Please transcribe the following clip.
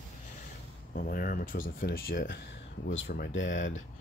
On my arm, which wasn't finished yet, was for my dad.